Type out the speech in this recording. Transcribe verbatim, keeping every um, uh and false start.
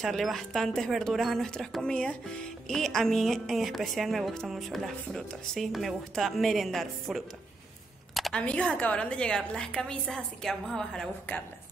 Echarle bastantes verduras a nuestras comidas y a mí en especial me gustan mucho las frutas, ¿sí? Me gusta merendar fruta. Amigos, acabaron de llegar las camisas, así que vamos a bajar a buscarlas.